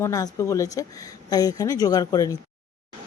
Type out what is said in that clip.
আসবে বলেছে, তাই এখানে জোগাড় করে নিচ্ছে।